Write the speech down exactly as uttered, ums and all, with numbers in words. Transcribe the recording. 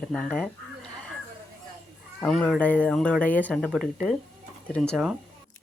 இருந்தாங்க. அவங்களோட அவங்களோடையே சண்டை போட்டுக்கிட்டு திரிஞ்சோம்.